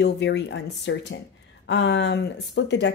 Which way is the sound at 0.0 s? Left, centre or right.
Left.